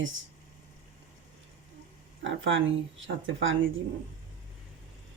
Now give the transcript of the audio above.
আর পানি, সাথে পানি দিব।